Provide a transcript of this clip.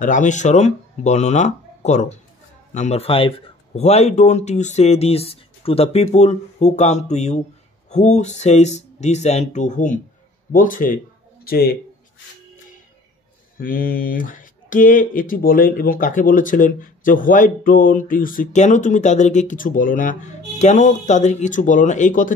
রামেশ্বরম বর্ণনা করো। Number 5, why don't you say this to the people who come to you? Who says this and to whom? বলছে যে কে এটি বলেন এবং কাকে বলেছিলেন যে why don't you say, কেন তুমি তাদেরকে কিছু বলো না, কেন তাদেরকে কিছু বলো না, এই কথা।